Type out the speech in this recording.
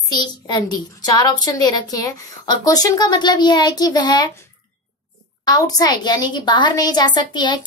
C and D. चार option दे रखे हैं और क्वेश्चन का मतलब यह है कि वह आउटसाइड यानी कि बाहर नहीं जा सकती है।